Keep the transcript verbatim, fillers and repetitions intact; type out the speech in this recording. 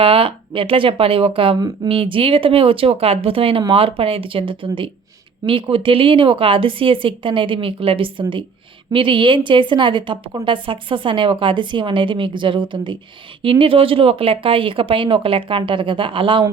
ఎట్లా చెప్పాలి, ఒక మీ జీవితమే వచ్చి ఒక అద్భుతమైన మార్పు అనేది చెందుతుంది. మీకు తెలియని ఒక అతిశయ శక్తి అనేది మీకు లభిస్తుంది. మీరు ఏం చేసినా అది తప్పకుండా సక్సెస్ అనే ఒక అతిశయం అనేది మీకు జరుగుతుంది. ఇన్ని రోజులు ఒక లెక్క, ఇకపైన ఒక లెక్క అంటారు కదా, అలా.